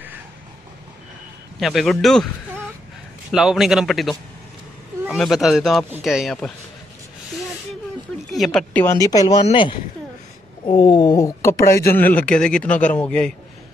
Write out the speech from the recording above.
यहाँ पे गुड्डू लाओ अपनी गर्म पट्टी दो, अब मैं बता देता हूँ आपको क्या है यहाँ पर। ये पट्टी बांधी पहलवान ने। ओ कपड़ा ही जलने लग गया, देखिए कितना गर्म हो गया ये।